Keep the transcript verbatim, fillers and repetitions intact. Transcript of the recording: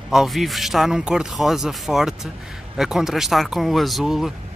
Ao vivo está num cor-de-rosa forte, a contrastar com o azul.